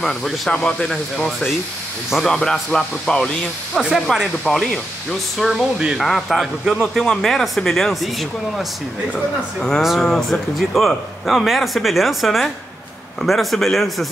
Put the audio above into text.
Mano, vou deixar a moto aí na responsa aí. Manda um abraço lá pro Paulinho. Você é parente do Paulinho? Eu sou irmão dele. Ah, tá. Porque eu notei uma mera semelhança. Desde quando eu nasci, velho. Desde quando nasceu. Ah, você acredita? Ô, é uma mera semelhança, né? Uma mera semelhança.